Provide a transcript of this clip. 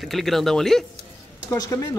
Aquele grandão ali? Eu acho que é menor.